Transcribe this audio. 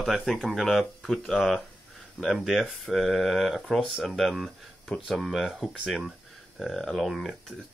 But I think I'm gonna put an MDF across and then put some hooks in along it.